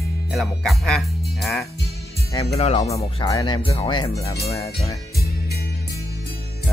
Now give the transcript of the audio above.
Đây là một cặp ha. Em cứ nói lộn là một sợi, anh em cứ hỏi em là coi.